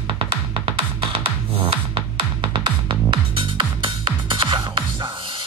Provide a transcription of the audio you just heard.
(no speech)